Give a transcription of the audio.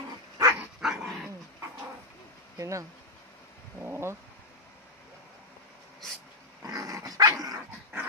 Yun na. Oo.